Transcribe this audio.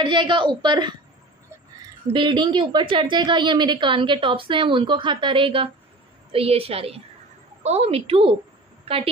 जाएगा ऊपर, बिल्डिंग के ऊपर चढ़ जाएगा, या मेरे कान के टॉप्स हैं वो उनको खाता रहेगा। तो ये सारे हैं। ओ मिट्ठू काटी।